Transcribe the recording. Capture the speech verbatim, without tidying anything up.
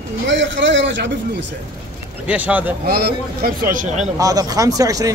وما يقرا يراجع بفلوسه. ليش هذا؟ هذا ب خمسة وعشرين. هذا ب خمسة وعشرين.